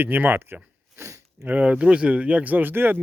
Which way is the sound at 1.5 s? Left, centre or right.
Right.